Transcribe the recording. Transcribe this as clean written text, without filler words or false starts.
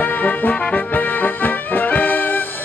(no speech)